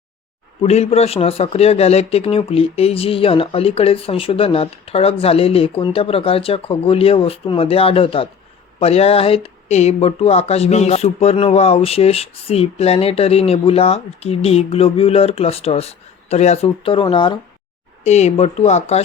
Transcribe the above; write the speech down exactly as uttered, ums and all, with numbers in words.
पुढील प्रश्न, सक्रिय गॅलेक्टिक न्यूक्ली ए जी एन अलीकडेच संशोधनात ठळक झालेले कोणत्या प्रकारच्या खगोलीय वस्तूमध्ये आढळतात? पर्याय आहेत ए बटू आकाशगंगा, बी सुपरनोवा अवशेष, C planetary nebula की D globular clusters. तर याचं उत्तर होणार ए बटू आकाश.